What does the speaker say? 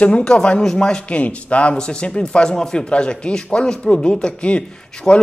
Você nunca vai nos mais quentes, tá? Você sempre faz uma filtragem aqui, escolhe uns produtos aqui, escolhe.